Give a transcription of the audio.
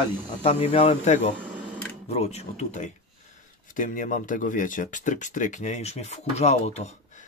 A tam nie miałem tego. Wróć, o tutaj. W tym nie mam tego, wiecie, pstryk, pstryk, nie? Już mnie wkurzało to.